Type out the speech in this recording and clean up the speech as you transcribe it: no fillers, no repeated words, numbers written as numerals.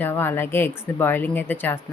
అలాగే ఎగ్స్ని బాయిలింగ్ అయితే చేస్తున్నాను.